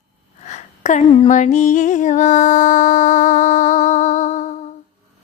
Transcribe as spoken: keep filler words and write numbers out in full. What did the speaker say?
கண்மணியே வா.